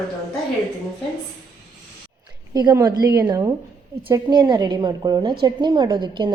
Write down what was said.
ಅಂತ ಹೇಳ್ತೀನಿ ಫ್ರೆಂಡ್ಸ್. ಈಗ ಮೊದಲಿಗೆ ನಾವು ಚಟ್ನಿಯನ್ನು ರೆಡಿ ಮಾಡ್ಕೊಳ್ಳೋಣ. ಚಟ್ನಿ ಮಾಡೋದಕ್ಕೆ.